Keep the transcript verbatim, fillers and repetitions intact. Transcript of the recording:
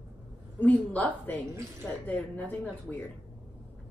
We love things, but there's nothing that's weird.